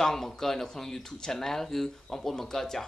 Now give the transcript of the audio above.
ចង់បង្កើតនៅក្នុង YouTube Channel គឺបងប្អូនបង្កើតចុះ។